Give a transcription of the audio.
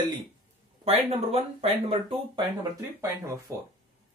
Point number 1, point number 2, point number 3, point number 4.